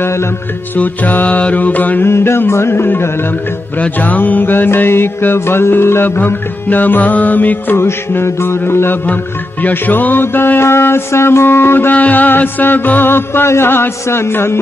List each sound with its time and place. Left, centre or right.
0.7 s music: left
3.8 s music: left
9.0 s music: left